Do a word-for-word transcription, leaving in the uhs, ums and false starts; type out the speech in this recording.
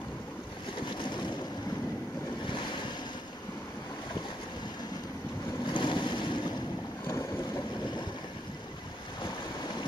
(no speech)